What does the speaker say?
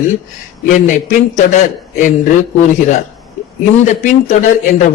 என்னை பின்தொடர் என்று கூறுகிறார். இந்த பின்தொடர் என்ற